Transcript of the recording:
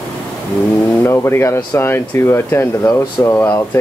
Nobody got assigned to attend to those, so I'll take